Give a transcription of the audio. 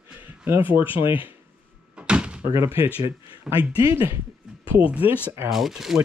And unfortunately, we're going to pitch it. I did pull this out, which